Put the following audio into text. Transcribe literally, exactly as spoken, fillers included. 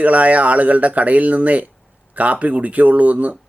കളായ ആളുകളുടെ കടയിൽ നിന്നേ കാപ്പി കുടിക്കുകയുള്ളൂ എന്ന്.